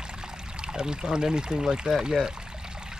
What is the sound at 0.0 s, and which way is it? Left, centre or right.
Pour, centre.